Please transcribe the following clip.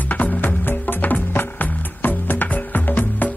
(no speech)